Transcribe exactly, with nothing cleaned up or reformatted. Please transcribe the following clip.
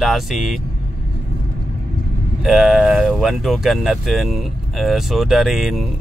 ስላሴ፣ ወንዶ ገነትን፣ ሶደሬን።